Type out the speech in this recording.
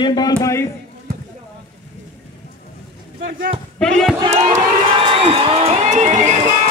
3 ball 22। बढ़िया।